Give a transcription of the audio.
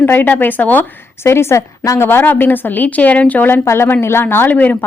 ரைட்டா பேசவும், சரி சார் நாங்க வரோம் அப்படின்னு சொல்லி சேரன், சோழன், பல்லவன், நிலா 4 பேரும்.